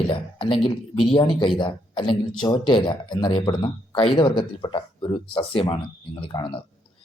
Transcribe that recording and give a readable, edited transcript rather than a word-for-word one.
ഇല അല്ലെങ്കിൽ ബിരിയാണി കൈത അല്ലെങ്കിൽ ചോറ്റയില എന്നറിയപ്പെടുന്ന കൈതവർഗത്തിൽപ്പെട്ട ഒരു സസ്യമാണ് നിങ്ങൾ കാണുന്നത്.